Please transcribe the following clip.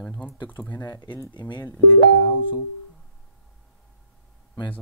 منهم. تكتب هنا الإيميل اللي انت عاوزه ما.